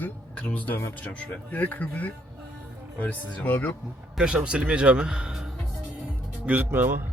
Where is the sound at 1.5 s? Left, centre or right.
Left.